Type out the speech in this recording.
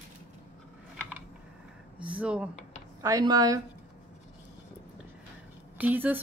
So, einmal dieses